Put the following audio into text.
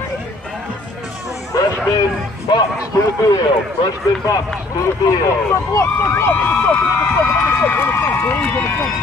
Freshman Bucks to the field. Freshman Bucks to the field. Circle up, circle up, circle up, circle up, circle up.